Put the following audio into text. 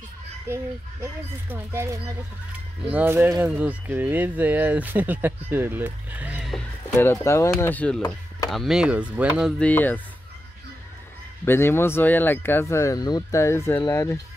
Dejen sus comentarios, no dejen. No dejen suscribirse, ya decía la Chule. Pero está bueno, Chulo. Amigos, buenos días. Venimos hoy a la casa de Nuta, dice el Ari.